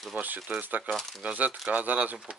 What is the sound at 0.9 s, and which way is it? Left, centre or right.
Speech, centre.